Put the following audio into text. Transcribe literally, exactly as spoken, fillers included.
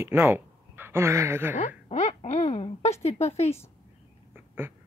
No. Oh my god, I got it. Mm-mm. Busted, butt face.